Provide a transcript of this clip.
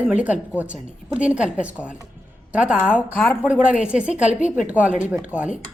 మళ్ళీ కలుపుకోవచ్చండి. ఇప్పుడు దీన్ని కలిపేసుకోవాలి. తర్వాత కారపొడి కూడా వేసేసి కలిపి పెట్టుకోవాలి, రెడీ పెట్టుకోవాలి.